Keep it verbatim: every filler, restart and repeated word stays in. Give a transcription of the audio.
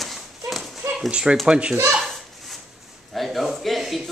Good straight punches. All right, don't forget, keep